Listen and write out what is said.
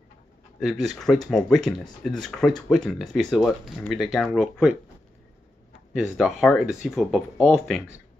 It just creates more wickedness. It just creates wickedness. Because what? Let me read it again real quick. Is the heart is deceitful above all things.